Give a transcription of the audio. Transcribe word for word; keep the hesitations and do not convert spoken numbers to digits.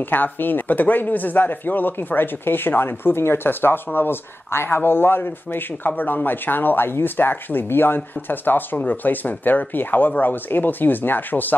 Caffeine. But the great news is that if you're looking for education on improving your testosterone levels, I have a lot of information covered on my channel. I used to actually be on testosterone replacement therapy. However, I was able to use natural